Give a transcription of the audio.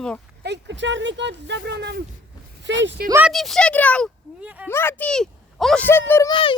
Ej, czarny kot zabrał nam przejście. Mati przegrał! Nie. Mati! On szedł normalnie!